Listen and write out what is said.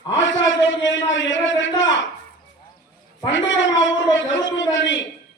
ఆశాజ్యోతి అయిన ఎర్ర జెండా పండుగ మా ఊర్లో జరుగుతుందని.